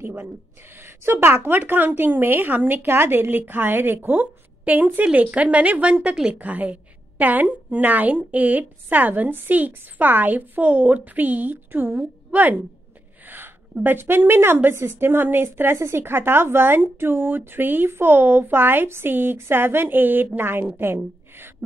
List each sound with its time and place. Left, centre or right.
0.8 s a woman's voice: right